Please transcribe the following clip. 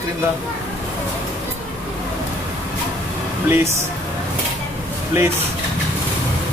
Cream தான். Please please.